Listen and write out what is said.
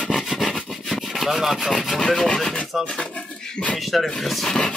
Lan Hakan, model olacak insansın. Ne işler yapıyorsun?